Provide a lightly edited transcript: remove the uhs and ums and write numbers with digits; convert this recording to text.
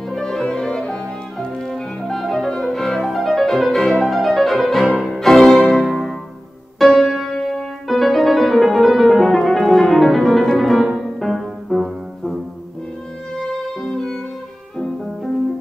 (no speech)